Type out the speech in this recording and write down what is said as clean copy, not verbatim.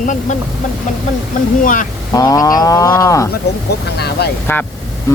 มันหัว อ๋อ เขาเจ้าก็เลยเอาดินมาถมกบข้างหน้าไว้ ครับ